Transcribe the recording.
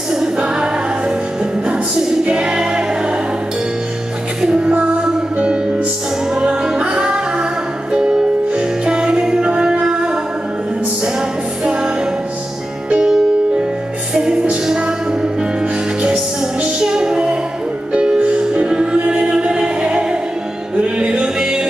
Survive, but not together. Wake up in the morning, stumble on my life. Can't get no love without sacrifice. If anything should happen, I guess I wish you well. A little bit ahead, but a little bit.